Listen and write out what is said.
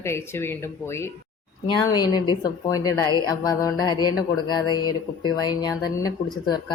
കഴിച്ച് വീണ്ടും പോയി. ഞാൻ വീണ്ടും ഡിസപ്പോയിൻറ്റഡ് ആയി. അപ്പോൾ അതുകൊണ്ട് ഹരിയേട്ടന് കൊടുക്കാതെ ഈ ഒരു കുപ്പി വൈൻ ഞാൻ തന്നെ കുടിച്ച് തീർക്കാം.